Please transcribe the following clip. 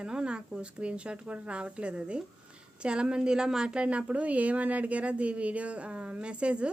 నాకు screen shot కూడా రావట్లేదు. అది చాలామంది ఇలా మాట్లాడినప్పుడు ఏమని అడిగారో అది వీడియో మెసేజ్.